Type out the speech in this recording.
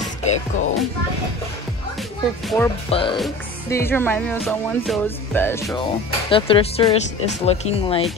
Gecko for $4. These remind me of someone so special. The thrift store is looking like